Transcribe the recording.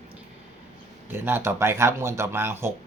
เดินหน้าต่อไปครับงวดต่อมา